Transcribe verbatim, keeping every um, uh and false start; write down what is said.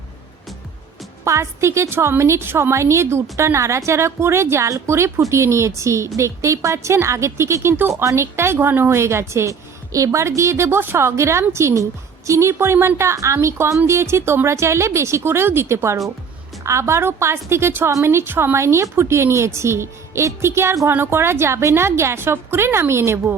পাঁচ থেকে ছ মিনিট সময় নিয়ে দুধটা নাড়াচাড়া করে জাল করে ফুটিয়ে নিয়েছি। দেখতেই পাচ্ছেন, আগের থেকে কিন্তু অনেকটাই ঘন হয়ে গেছে। এবার দিয়ে দেব শ গ্রাম চিনি। চিনির পরিমাণটা আমি কম দিয়েছি, তোমরা চাইলে বেশি করেও দিতে পারো। আবারও পাঁচ থেকে ছ মিনিট সময় নিয়ে ফুটিয়ে নিয়েছি। এর থেকে আর ঘন করা যাবে না, গ্যাস অফ করে নামিয়ে নেব।